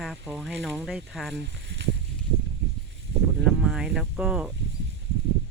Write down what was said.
พอให้น้องได้ทาน ผลไม้แล้วก็